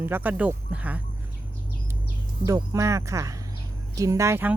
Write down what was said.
แล้วก็ดกนะคะ ดกมากค่ะ กินได้ทั้ง